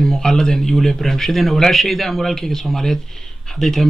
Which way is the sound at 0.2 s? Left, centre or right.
Centre.